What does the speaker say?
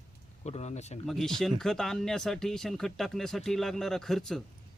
कुठून आणणार शेणखत? मग ही शेणखत आणण्यासाठी, शेणखत टाकण्यासाठी लागणारा खर्च.